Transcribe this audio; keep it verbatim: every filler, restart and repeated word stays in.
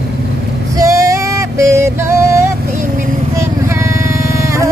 Sẽ bề nơ thì mình.